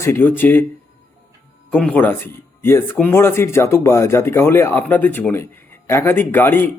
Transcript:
সেটি হচ্ছে কুম্ভ রাশি। ইয়েস, কুম্ভ রাশির জাতক বা জাতিকা হলে আপনাদের জীবনে একাধিক গাড়ি।